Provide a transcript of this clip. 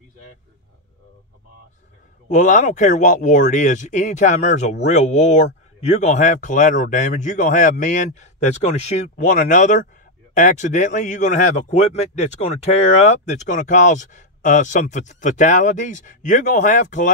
He's after Hamas. And Well, I don't care what war it is. Anytime there's a real war, you're going to have collateral damage. You're going to have men that's going to shoot one another accidentally. You're going to have equipment that's going to tear up, that's going to cause some fatalities. You're going to have collateral.